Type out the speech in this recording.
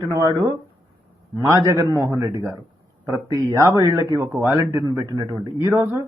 వాడు మా జగన్మోహన్ రెడ్డి గారు. ప్రతి 50 ఇళ్లకి ఒక వాలంటీర్ని పెట్టినటువంటి ఈరోజు.